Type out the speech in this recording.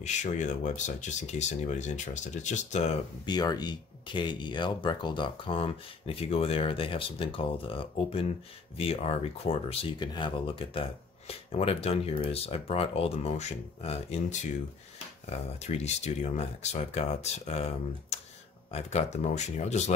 Me show you the website just in case anybody's interested. It's just Brekel, brekel.com. And if you go there, they have something called Open VR Recorder, so you can have a look at that. And what I've done here is I brought all the motion into 3D Studio Max. So I've got the motion here. I'll just